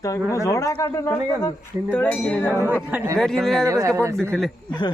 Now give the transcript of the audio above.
ગાડી લઈને આવ્યા પછી પગ દુખે લે.